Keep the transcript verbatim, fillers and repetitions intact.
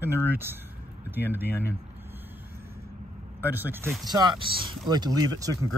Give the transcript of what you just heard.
And the roots at the end of the onion. I just like to take the tops. I like to leave it so it can grow.